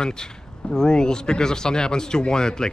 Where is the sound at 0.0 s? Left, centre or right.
Centre.